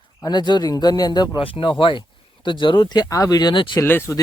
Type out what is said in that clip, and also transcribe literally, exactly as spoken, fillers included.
અને જો રીંગણની અંદર પ્રશ્ન હોય તો જરૂરથી આ વિડીયોને છેલ્લે સુધી.